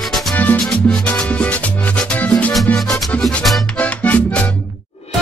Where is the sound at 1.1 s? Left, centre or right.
Centre.